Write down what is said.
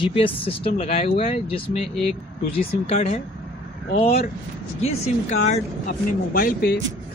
GPS system लगाया हुआ है, जिसमें एक 2G SIM card है और ये सिम कार्ड अपने मोबाइल पे।